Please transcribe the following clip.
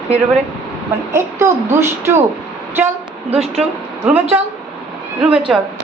বেরোবে মানে এই তো দুষ্টু, চল দুষ্টু রুমে চল, রুমে চল।